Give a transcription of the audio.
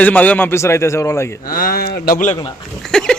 మధుగా పంపిస్తారు అయితే శబరిమలకి. డబ్బు లేకుండా.